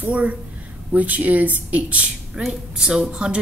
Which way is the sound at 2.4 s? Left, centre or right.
Centre.